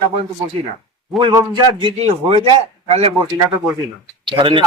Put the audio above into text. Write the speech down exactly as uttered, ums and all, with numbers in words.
পর্যন্ত বসি না। ভুল ভবিষ্যৎ যদি হয়ে যায় তাহলে বসি না, তো বসি না। ধরেন।